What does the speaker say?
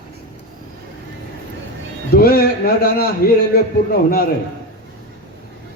धुळे नरडाणा ही railway पूर्ण होणार आहे.